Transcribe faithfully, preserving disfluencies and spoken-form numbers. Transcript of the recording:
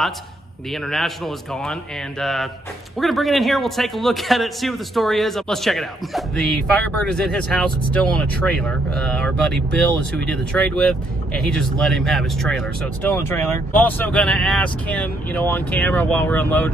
The International is gone, and uh, we're gonna bring it in here. We'll take a look at it, see what the story is. Let's check it out. The Firebird is at his house. It's still on a trailer. Uh, our buddy Bill is who we did the trade with, and he just let him have his trailer. So it's still on a trailer. Also gonna ask him, you know, on camera while we're unloading,